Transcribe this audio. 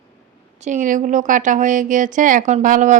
চিংড়িগুলো কাটা হয়ে গিয়েছে, এখন ভালোভাবে।